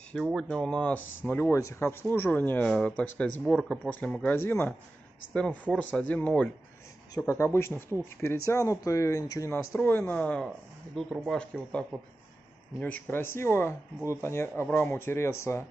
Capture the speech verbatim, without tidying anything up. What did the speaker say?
Сегодня у нас нулевое техобслуживание, так сказать, сборка после магазина Stern Force один ноль. Все как обычно, втулки перетянуты, ничего не настроено. Идут рубашки вот так вот не очень красиво, будут они об раму тереться.